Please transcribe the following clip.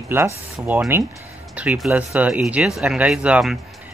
Plus warning, 3 plus ages. And guys,